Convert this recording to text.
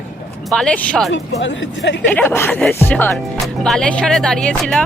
বালেশ্বর, এটা বালেশ্বর, বালেশ্বরে দাঁড়িয়েছিলাম।